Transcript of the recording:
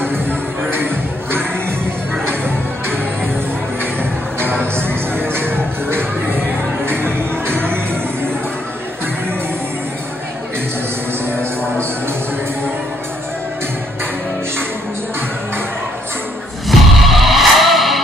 It's as easy as 1, 2, 3.